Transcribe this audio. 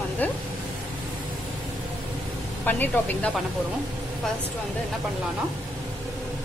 வந்து பன்னீர் டாப்பிங் தான் பண்ண போகிறோம். ஃபர்ஸ்ட் வந்து என்ன பண்ணலான்னா,